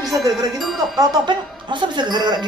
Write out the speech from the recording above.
Bisa gara-gara gitu, kalau topeng masa bisa gara-gara.